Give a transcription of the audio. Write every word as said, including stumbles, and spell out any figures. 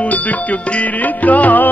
क्यों गिरता।